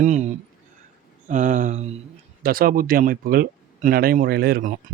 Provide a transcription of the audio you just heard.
தசாபுத்தி அமைப்புகள் நடைமுறையில் இருக்கணும்.